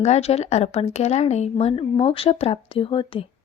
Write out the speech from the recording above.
गंगाजल अर्पण केल्याने मोक्षप्राप्ती होते.